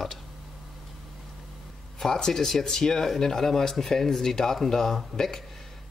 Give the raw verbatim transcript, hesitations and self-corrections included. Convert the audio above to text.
Hat. Fazit ist jetzt hier, in den allermeisten Fällen sind die Daten da weg.